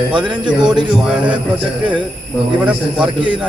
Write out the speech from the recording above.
15 കോടി രൂപയുടെ പ്രൊജക്ട് ഇവിടെ വർക്ക് ചെയ്യുന്ന.